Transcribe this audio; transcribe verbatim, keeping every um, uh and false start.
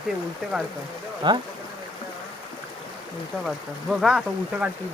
ते उलट काढतात. हा. उलट काढतात बघा, आता उलट काढतील.